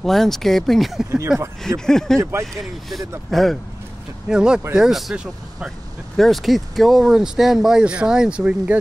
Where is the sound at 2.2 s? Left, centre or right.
Right.